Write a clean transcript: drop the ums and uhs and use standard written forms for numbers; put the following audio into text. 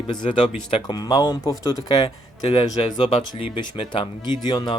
Zrobić taką małą powtórkę, tyle że zobaczylibyśmy tam Gideona.